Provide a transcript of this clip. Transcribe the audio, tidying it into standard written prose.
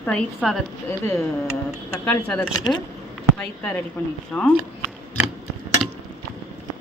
தயிர் சாத இது தக்காளி சாதத்துக்கு ரைத்தா ரெடி பண்ணிட்டோம்.